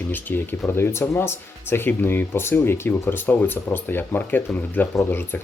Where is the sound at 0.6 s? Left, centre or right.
Left.